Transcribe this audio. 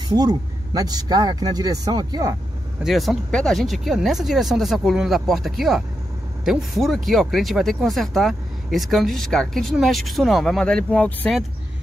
Furo na descarga aqui na direção aqui, ó. Na direção do pé da gente aqui, ó. Nessa direção dessa coluna da porta aqui, ó. Tem um furo aqui, ó. O cliente vai ter que consertar esse cano de descarga. Aqui a gente não mexe com isso não. Vai mandar ele para um auto center.